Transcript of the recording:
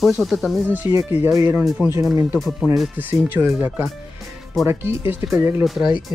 Pues otra también sencilla que ya vieron el funcionamiento fue poner este cincho desde acá. Por aquí este kayak lo trae.